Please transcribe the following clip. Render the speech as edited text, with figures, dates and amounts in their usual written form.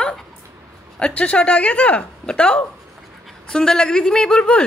अच्छा शॉट आ गया था, बताओ। सुंदर लग रही थी मेरी बुलबुल।